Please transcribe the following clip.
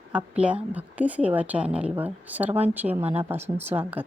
आपल्या भक्तिसेवा चॅनलवर सर्वांचे मनापासून स्वागत.